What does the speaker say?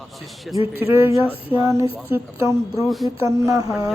యుచ్రేయస్య నిశ్చిత్తం బ్రూహి తన్నః.